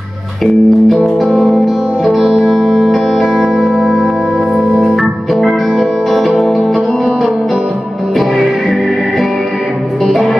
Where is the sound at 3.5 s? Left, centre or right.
Centre.